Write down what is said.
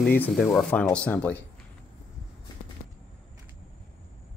These and do our final assembly.